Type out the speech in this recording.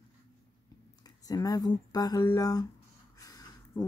Ses mains vont par là.